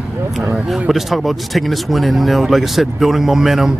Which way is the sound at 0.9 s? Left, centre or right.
Centre.